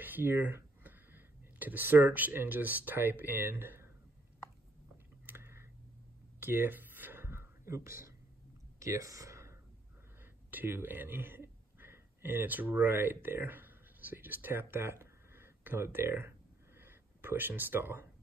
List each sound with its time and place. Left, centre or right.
0.0 s speech: right
5.2 s typing: right
6.4 s a sound: right
10.5 s speech: right